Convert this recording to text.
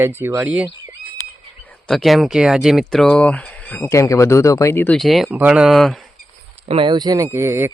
વાળીએ. તો કેમ કે આજે મિત્રો, કેમ કે બધું તો કહી દીધું છે, પણ એમાં એવું છે ને કે એક.